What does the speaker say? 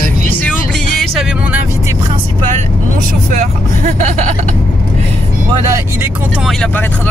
J'ai oublié, j'avais mon invité principal, mon chauffeur. Voilà, il est content, il apparaîtra dans